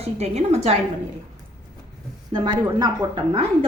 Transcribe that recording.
ஷீட்டையும் நம்ம ஜாயின் பண்ணிடலாம். இந்த மாதிரி ஒன்றா போட்டோம்னா இந்த